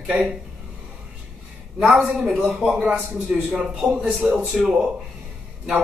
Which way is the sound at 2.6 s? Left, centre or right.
Centre.